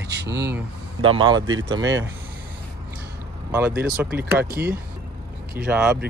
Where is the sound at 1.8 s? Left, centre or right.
Right.